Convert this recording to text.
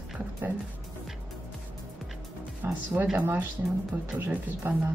Коктейль. А свой домашний он будет уже без банана.